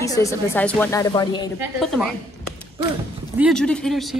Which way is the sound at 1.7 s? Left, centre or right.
Centre.